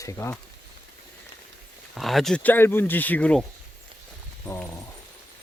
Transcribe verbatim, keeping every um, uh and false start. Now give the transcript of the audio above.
제가 아주 짧은 지식으로 어,